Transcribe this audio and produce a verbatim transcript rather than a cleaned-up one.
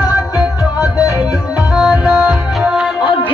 के कह देलू माना।